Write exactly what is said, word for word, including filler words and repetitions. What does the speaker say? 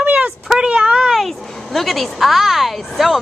Me those pretty eyes. Look at these eyes. So